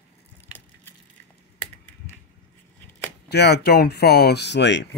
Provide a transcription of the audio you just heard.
Yeah, don't fall asleep.